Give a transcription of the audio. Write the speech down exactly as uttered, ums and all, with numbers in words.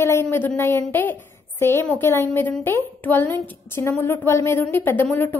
Line మీద ఉన్నాయంటే same ఒకే line మీద ఉంటే ట్వెల్వ్ నుంచి చిన్న ముళ్ళు ట్వెల్వ్ మీద ఉండి పెద్ద ముళ్ళు.